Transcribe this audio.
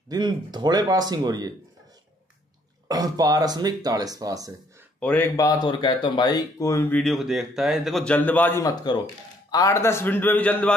दिन धोले पासिंग हो रही है, पारस में 41 पास है। और एक बात और कहता हूँ भाई, कोई भी वीडियो को देखता है देखो जल्दबाजी मत करो, 8-10 मिनट में भी जल्दबाजी।